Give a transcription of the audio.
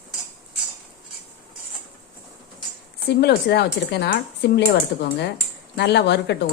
சிம்மில் வச்சு தான் வச்சுருக்கேன் நான். சிம்லேயே வறுத்துக்கோங்க. நல்லா வறுக்கட்டும்.